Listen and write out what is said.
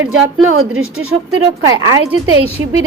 যত্ন ও দৃষ্টিশক্তি রক্ষায় আয়োজিত এই শিবিরে।